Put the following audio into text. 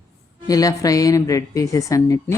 ఇలా ఫ్రై అయిన bread pieces అన్నిటిని.